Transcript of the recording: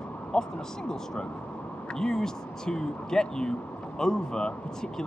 Often a single stroke, used to get you over particular